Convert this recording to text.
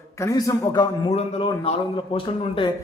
కనీసం ఒక 300-400 పోస్టులు ఉంటే.